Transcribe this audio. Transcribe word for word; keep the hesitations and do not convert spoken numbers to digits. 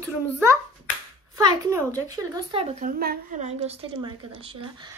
Turumuzda farkı ne olacak? Şöyle göster bakalım. Ben hemen göstereyim arkadaşlara.